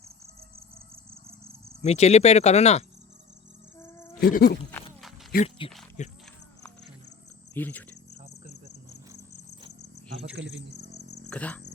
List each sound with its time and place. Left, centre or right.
1.8 s speech: left
3.8 s a sound: centre
4.2 s speech: left
4.7 s a sound: centre
5.3 s speech: left
7.5 s speech: centre
10.4 s speech: right
11.3 s speech: centre